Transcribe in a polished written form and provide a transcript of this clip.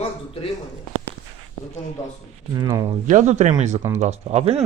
Вас дотримання законодавства. Ну, я дотримуюсь законодавства, а ви не.